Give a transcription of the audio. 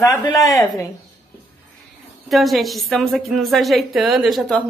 Abre lá, Evelyn. Então, gente, estamos aqui nos ajeitando. Eu já tô arrumando.